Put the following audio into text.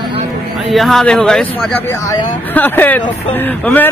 यहाँ देखो गाइस, मजा भी आया।